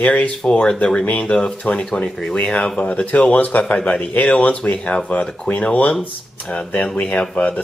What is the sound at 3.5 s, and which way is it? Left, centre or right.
Speech, left.